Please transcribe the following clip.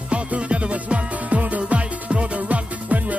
All together as one, know the right, know the wrong. When we're